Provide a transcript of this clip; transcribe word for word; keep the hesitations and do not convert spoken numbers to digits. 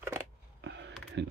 Hang